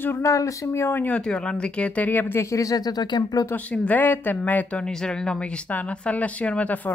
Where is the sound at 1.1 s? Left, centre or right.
Centre; by 2.4 s left.